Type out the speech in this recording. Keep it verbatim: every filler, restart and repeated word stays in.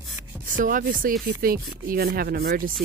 So obviously, if you think you're gonna have an emergency,